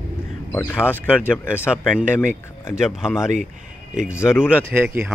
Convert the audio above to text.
और ख़ासकर जब ऐसा पेंडेमिक, जब हमारी एक ज़रूरत है कि हम।